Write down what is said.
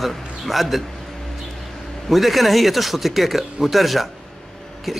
معدل. وإذا كان هي تشفط الكيكه وترجع.